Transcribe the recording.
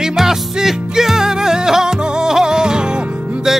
Y más si quieres o no, de